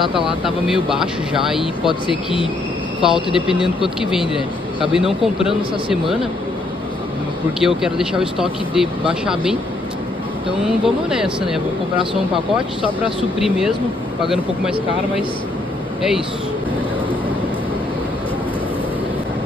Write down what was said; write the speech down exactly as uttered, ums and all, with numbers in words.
Lá tava meio baixo já e pode ser que falte dependendo do quanto que vende, né? Acabei não comprando essa semana, porque eu quero deixar o estoque de baixar bem. Então vamos nessa, né? Vou comprar só um pacote, só pra suprir mesmo, pagando um pouco mais caro, mas é isso.